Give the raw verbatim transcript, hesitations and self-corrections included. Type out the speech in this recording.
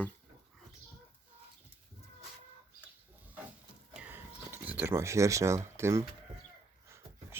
Widzę, też ma sierść na tym.